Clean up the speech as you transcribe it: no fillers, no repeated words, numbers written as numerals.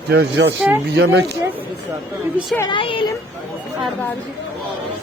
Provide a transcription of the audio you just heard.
Gezeceğiz şimdi bir yemek. Gezeceğiz. Bir şeyler yiyelim. Arda abicim.